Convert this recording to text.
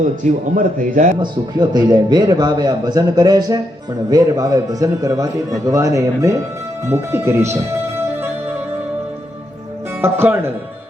જીવ અમર થઈ જાય, સુખ્યો થઈ જાય. વેર ભાવે આ ભજન કરે છે, પણ વેર ભાવે ભજન કરવાથી ભગવાને એમને મુક્તિ કરી છે. અખંડ.